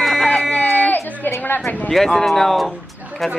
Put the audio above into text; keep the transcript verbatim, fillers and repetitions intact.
Pregnant! Just kidding, we're not pregnant. You guys didn't know.